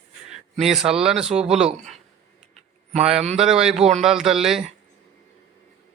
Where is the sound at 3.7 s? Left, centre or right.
Right.